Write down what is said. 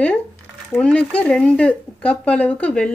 1க்கு 2 கப் அளவுக்கு வெல்லம்.